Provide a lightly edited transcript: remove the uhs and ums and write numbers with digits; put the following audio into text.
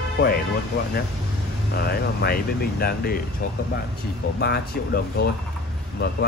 Khỏe luôn các bạn nhé. Đấy, và máy bên mình đang để cho các bạn chỉ có 3 triệu đồng thôi. Mà các bạn.